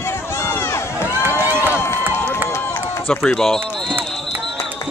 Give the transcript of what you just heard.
It's a free ball.